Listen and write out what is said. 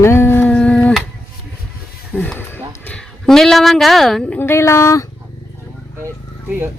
Nqi los mas nkawd, nqi los.